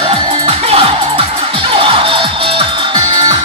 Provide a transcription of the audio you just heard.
Dua.